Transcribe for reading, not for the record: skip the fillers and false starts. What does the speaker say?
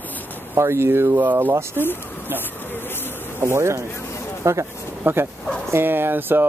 Are you a law student? No. A lawyer? Attorney. Okay. Okay. And so